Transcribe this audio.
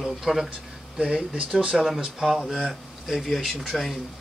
Product. They still sell them as part of their aviation training.